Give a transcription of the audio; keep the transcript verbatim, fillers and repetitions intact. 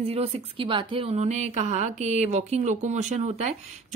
Zero six की बात है, उन्होंने कहा कि वॉकिंग लोकोमोशन होता है।